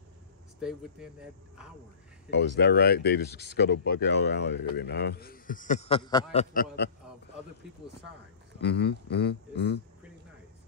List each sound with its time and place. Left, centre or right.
0.6 s speech: centre
2.3 s speech: left
6.3 s speech: left
8.5 s speech: left